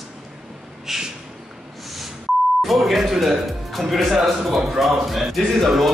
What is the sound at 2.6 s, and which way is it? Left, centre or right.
A man's voice, centre.